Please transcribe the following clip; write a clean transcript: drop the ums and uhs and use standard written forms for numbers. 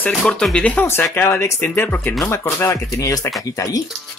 Hacer corto el video, se acaba de extender porque no me acordaba que tenía yo esta cajita ahí.